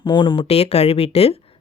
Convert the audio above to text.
3 முட்டையை கழுவிட்டு.